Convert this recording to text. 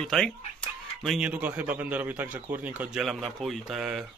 Tutaj. No i niedługo chyba będę robił tak, że kurnik oddzielam na pół i te.